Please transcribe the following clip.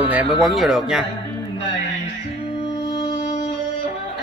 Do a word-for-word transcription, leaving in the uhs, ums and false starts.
Thì em mới quấn vô được nha.